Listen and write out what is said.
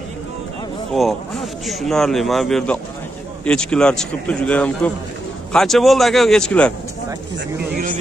Xo'p, tushunarli. Mana bu yerda echkilar chiqibdi, juda ham ko'p. Qancha bo'ldi aka echkilar?